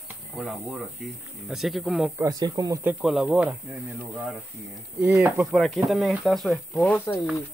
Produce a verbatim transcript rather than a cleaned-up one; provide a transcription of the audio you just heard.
Colaboro así. Así que como, así es como usted colabora. En el hogar, así es. Y pues por aquí también está su esposa y...